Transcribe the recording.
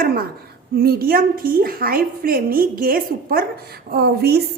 મીડિયમથી high ફ્લેમની gas ઉપર 20.